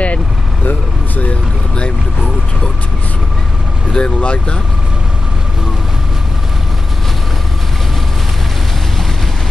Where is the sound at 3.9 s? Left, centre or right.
Left.